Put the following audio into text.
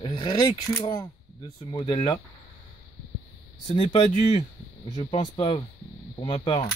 récurrent de ce modèle-là. Ce n'est pas dû, je pense pas pour ma part,